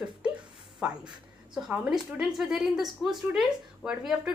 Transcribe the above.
55. So how many students were there in the school, students? What we have to